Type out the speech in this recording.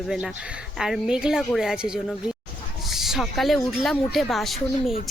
না। আর মেঘলা করে আছে জন্য। সকালে উঠলাম, উঠে বাসন মেজে।